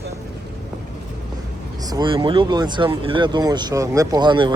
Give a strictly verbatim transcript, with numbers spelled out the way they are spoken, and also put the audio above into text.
Своїм улюбленцям, і я думаю, що непоганий.